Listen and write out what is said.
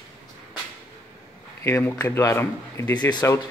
ఇది ముఖ్య ద్వారం. This is south.